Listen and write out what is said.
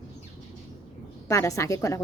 Para sa akin, kung ako.